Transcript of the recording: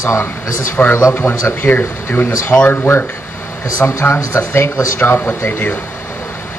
Song. This is for our loved ones up here doing this hard work, because sometimes it's a thankless job what they do.